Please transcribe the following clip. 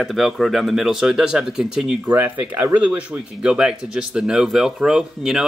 The Velcro down the middle, so it does have the continued graphic. I really wish we could go back to just the no Velcro. You know,